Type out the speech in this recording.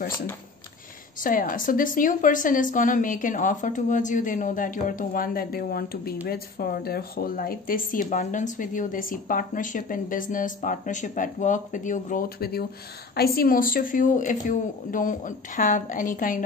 Person. So yeah, so this new person is gonna make an offer towards you. They know that you're the one that they want to be with for their whole life. They see abundance with you. They see partnership in business, partnership at work with you, growth with you. I see most of you, if you don't have any kind